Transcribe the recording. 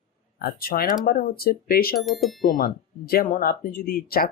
আর 6 নম্বরে হচ্ছে পেশাগত প্রমাণ, যেমন আপনি যদি